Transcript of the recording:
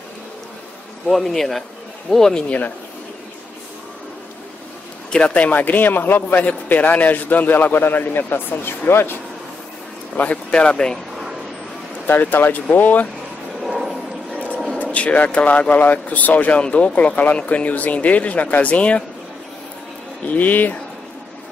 Boa menina. Boa menina. Kira tá magrinha, mas logo vai recuperar, né? Ajudando ela agora na alimentação dos filhotes. Ela recupera bem. Tá, ele tá lá de boa. Tirar aquela água lá que o sol já andou, colocar lá no canilzinho deles, na casinha. E